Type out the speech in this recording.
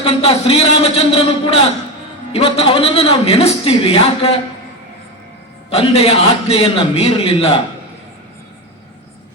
ಶ್ರೀರಾಮಚಂದ್ರನು ಕೂಡ ಇವತ್ತು ಅವನನ್ನು ನಾವು ನೆನೆಸ್ತೀವಿ. ಯಾಕ? ತಂದೆಯ ಆಜ್ಞೆಯನ್ನ ಮೀರಲಿಲ್ಲ.